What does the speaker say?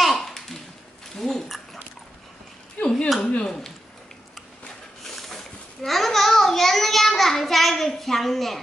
哦，咻咻咻！那个我觉得那个样子很像一个墙呢。